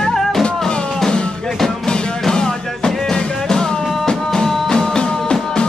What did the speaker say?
ഗജമുഖ Rajasekhara.